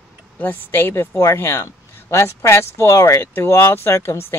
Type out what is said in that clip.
Let's stay before him. Let's press forward through all circumstances.